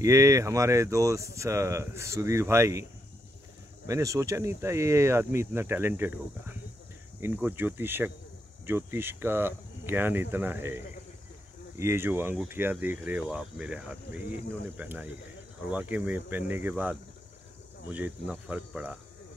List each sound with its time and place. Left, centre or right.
0.0 s speech: centre